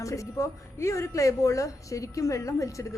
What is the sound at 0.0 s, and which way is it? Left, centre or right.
A woman's voice, left.